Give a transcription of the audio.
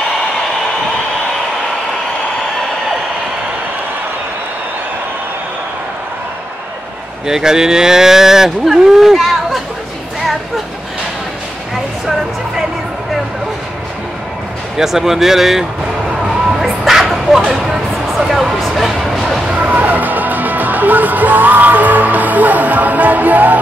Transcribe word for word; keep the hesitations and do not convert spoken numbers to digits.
E aí, Karine? Uhul! Certo. Aí chorando de feliz, entendeu? E essa bandeira aí? No estado, porra, Rio Grande do Sul, sou gaúcha.